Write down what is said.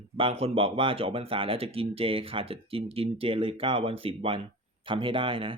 บางคนบอกว่าจะออกพรรษาแล้วจะกินเจค่ะจะกินเจเลย9 วัน 10 วันทำให้ได้นะ